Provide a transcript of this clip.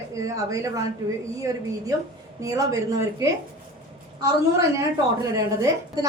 Available ആണ്. ഈ ഒരു വീതിയും നീളം വരുന്നവർക്ക് 600 തന്നെയാണ് ടോട്ടൽ ഇടേണ്ടത്.